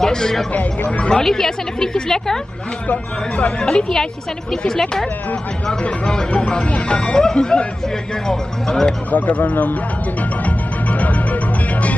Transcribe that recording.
Olivia, zijn de frietjes lekker? Oliviaatje, zijn de frietjes lekker? Zal ik even een...